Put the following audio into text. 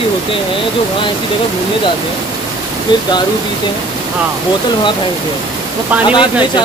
होते हैं जो वहाँ ऐसी जगह घूमने जाते हैं, फिर दारू पीते हैं, हाँ, बोतल वहाँ फेंकते हैं, वो पानी में।